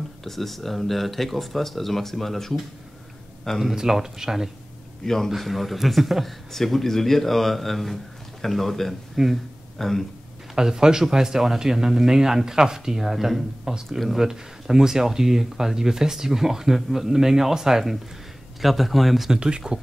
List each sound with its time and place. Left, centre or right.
0.2 s a man's voice: centre
3.7 s speech: centre
5.0 s a man's voice: centre
5.3 s a man's voice: centre
9.8 s speech: centre
10.5 s speech: centre
13.9 s a man's voice: centre
14.2 s a man's voice: centre
19.3 s speech: centre